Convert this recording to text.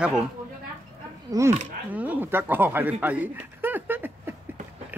ครับผม จักอไผเป็นไผ